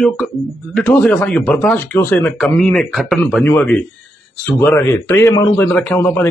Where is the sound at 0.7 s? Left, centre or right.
Centre.